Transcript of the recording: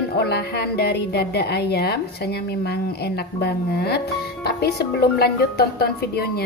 Olahan dari dada ayam, rasanya memang enak banget. Tapi sebelum lanjut tonton videonya.